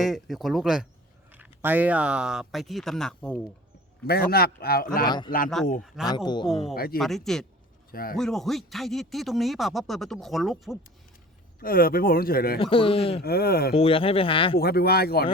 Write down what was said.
เดี๋ยวขนลุกเลย ไปที่ตำหนักปู่ ไม่นักลานปู่ ลานองค์ปู่ ปาริจิต ปาริจิต ใช่ อุ้ยเราบอกเฮ้ยใช่ที่ตรงนี้เปล่าพอเปิดประตูขนลุกฟุบ เออไปโผล่นั่นเฉยเลย เออ ปู่อยากให้ไปหา ปู่ให้ไปไหว้ก่อน